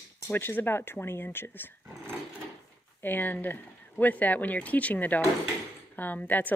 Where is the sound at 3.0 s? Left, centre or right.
Left.